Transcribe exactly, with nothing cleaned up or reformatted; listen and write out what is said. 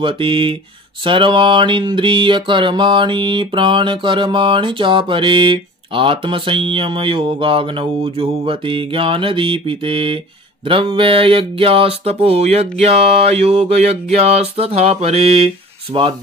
सर्वाणीन्द्रियकर्माणि प्राणकर्माणि चापरे। आत्मसंयमयोगाग्नौ जुह्वति ज्ञानदीपिते। द्रव्ययज्ञास्तपो यज्ञा योगयज्ञास्तथा परे। स्वाध्याय।